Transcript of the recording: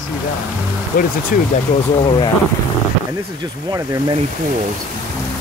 See that? But it's a tube that goes all around. And this is just one of their many pools.